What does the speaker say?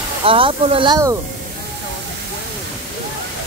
Ajá, por los lados.